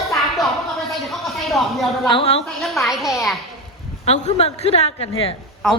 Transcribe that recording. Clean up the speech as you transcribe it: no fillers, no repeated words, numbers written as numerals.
สามดอกมันก็ไปใส่ เดี๋ยวเขาก็ใส่ดอกเดียวนั่นล่ะ เอา ใส่กันหลายแท้ เอาขึ้นมาคือด่ากันแท้ เอา